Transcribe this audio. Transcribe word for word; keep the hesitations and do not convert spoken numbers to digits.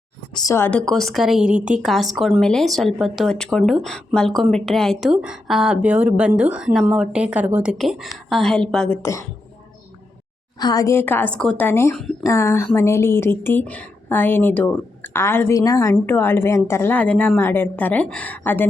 So ಅದಕ್ಕೋಸ್ಕರ ಈ ರೀತಿ ಕಾಸ್ಕೊಂಡ್ಮೇಲೆ ಸ್ವಲ್ಪ ಹೊತ್ತು ಹಚ್ಕೊಂಡು ಮಲ್ಕೊಂಬಿಟ್ರೆ ಆಯಿತು, ಬೆವರು ಬಂದು ನಮ್ಮ ಹೊಟ್ಟೆ ಕರಗೋದಕ್ಕೆ ಹೆಲ್ಪ್ ಆಗುತ್ತೆ. ಹಾಗೆ ಕಾಸ್ಕೋತಾನೆ ಮನೇಲಿ ಈ ರೀತಿ ಏನಿದು ಆಳ್ವಿನ ಅಂಟು ಆಳ್ವೆ ಅಂತಾರಲ್ಲ, ಅದನ್ನು ಮಾಡಿರ್ತಾರೆ. ಅದನ್ನು.